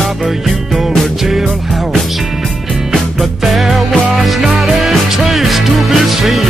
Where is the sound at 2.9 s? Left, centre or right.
Centre.